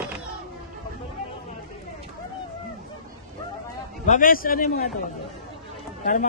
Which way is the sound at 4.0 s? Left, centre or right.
Left.